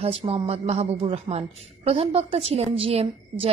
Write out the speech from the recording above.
আলহাজ মোহাম্মদ মাহবুবুর রহমান। প্রধান বক্তা ছিলেন GM।